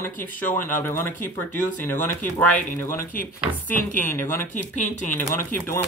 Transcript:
To keep showing up. They're going to keep producing. They're going to keep writing. They're going to keep singing. They're going to keep painting. They're going to keep doing